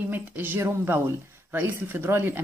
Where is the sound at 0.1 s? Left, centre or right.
Right.